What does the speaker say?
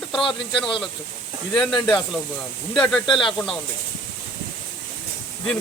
తర్వాత నుంచైనా వదలొచ్చు. ఇదేంటండి అసలు ఉండేటట్టే లేకుండా ఉంది. దీని.